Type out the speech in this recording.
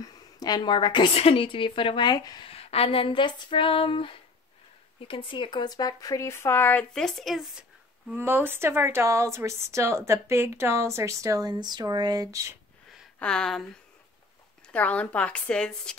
And more records that need to be put away. And then this room, you can see it goes back pretty far. This is most of our dolls. The big dolls are still in storage. They're all in boxes to